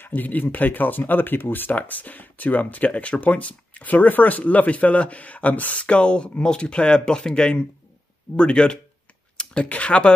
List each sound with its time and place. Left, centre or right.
0.0 s speech: left; by 8.7 s centre
9.4 s a sound: centre
9.7 s speech: left